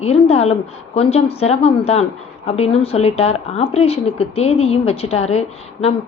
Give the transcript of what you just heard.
இருந்தாலும் கொஞ்சம் சிரமம்தான் அப்படின்னு சொல்லிட்டார். ஆப்ரேஷனுக்கு தேதியும் வச்சுட்டாரு. நம்.